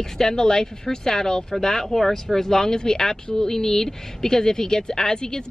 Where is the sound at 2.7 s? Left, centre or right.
Left.